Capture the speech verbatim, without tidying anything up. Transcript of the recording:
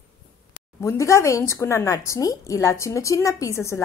ముందుగా వేయించుకున్న నట్స్ని ఇలా చిన్న చిన్న పీసెస్.